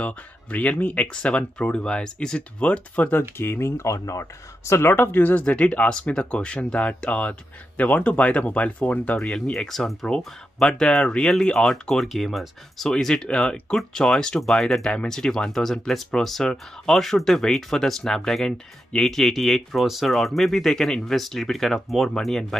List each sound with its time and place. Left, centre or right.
0.0 s speech: centre